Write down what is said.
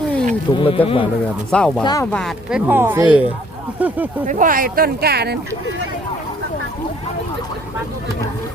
ถุงละจักบาทเลยกัน20 บาท 20 บาทไปพอ โอเค ไปพอไอ้ต้นกล้านั่น